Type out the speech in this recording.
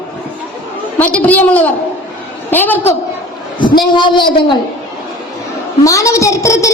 മറ്റ് പ്രിയമുള്ളവർ, ഏവർക്കും സ്നേഹാഭിവാദ്യങ്ങൾ. മാനവ ചരിത്രത്തിൽ.